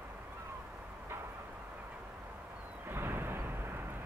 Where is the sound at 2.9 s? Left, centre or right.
Right.